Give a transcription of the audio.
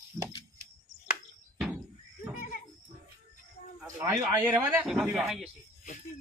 આ એ રહેવા દે.